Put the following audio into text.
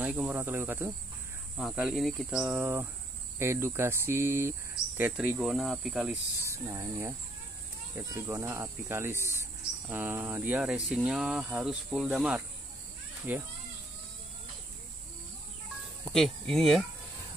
Assalamualaikum warahmatullahi wabarakatuh. Nah, kali ini kita edukasi Tetrigona apicalis. Nah, ini ya, Tetrigona apicalis. Dia resinnya harus full damar, ya. Oke, ini ya.